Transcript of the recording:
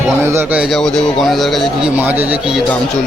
গণেশদার কাছে যাবো, দেখবো গণেশদার কাছে কী কী মাছ আছে, কী কী দাম চলছে।